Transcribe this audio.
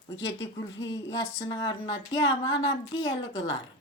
O yedi kulfi yatsının ardına diyem anam diyeli kılarım.